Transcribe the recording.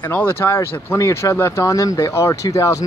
And all the tires have plenty of tread left on them. They are 2000.